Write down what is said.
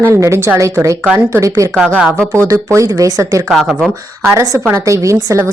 நெடுஞ்சாலைத்துறை கண் துடைப்பிற்காக அவ்வப்போது பொய் வேஷத்திற்காகவும் அரசு பணத்தை வீண் செலவு.